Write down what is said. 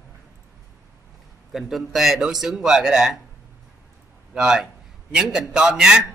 Ctrl T đối xứng qua cái đã. Rồi, nhấn Ctrl nhé.